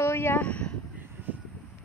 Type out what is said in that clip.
Yeah.